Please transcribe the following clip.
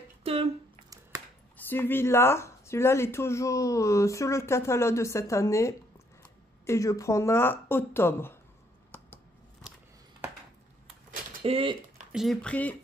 Celui-là, il est toujours sur le catalogue de cette année. Et je prendrai octobre. Et j'ai pris